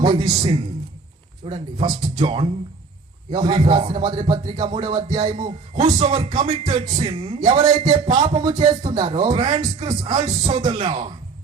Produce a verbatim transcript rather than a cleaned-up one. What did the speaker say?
What is sin? చూడండి. First John. యోహాను రాసిన మొదటి పత్రిక మూడవ అధ్యాయము. Whosoever committed sin ఎవరైతే పాపము చేస్తున్నారో transgress also the law.